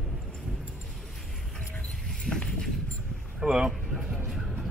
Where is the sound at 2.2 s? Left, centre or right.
Centre.